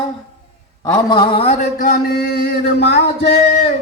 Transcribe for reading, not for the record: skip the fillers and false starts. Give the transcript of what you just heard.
আমার গানের মাঝে।